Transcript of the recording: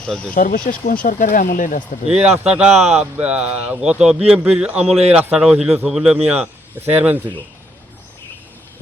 সর্বশেষ কোন সরকারের আমলে এই রাস্তাটা? এই রাস্তাটা গত বিএনপির আমলে এই রাস্তাটা হয়েছিল, সবুল মিয়া চেয়ারম্যান ছিল।